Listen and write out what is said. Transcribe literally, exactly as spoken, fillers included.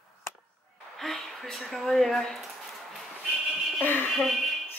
Ay, pues acabo de llegar.